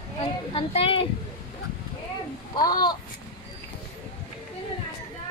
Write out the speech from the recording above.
Ante. Oo.